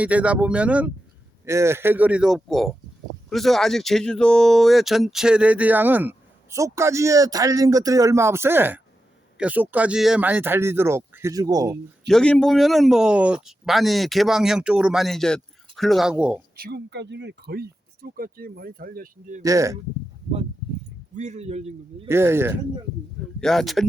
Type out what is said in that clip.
되다 보면은 예, 해거리도 없고 그래서 아직 제주도의 전체 레드향은 쏙가지에 달린 것들이 얼마 없어요. 그러니까 쏙가지에 많이 달리도록 해주고 여긴 보면은 뭐 많이 개방형 쪽으로 많이 이제 흘러가고. 지금까지는 거의 똑같이 많이 달렸는데 예. 위로 열린 겁니다. 이거 예. 천열입니다. 야, 천.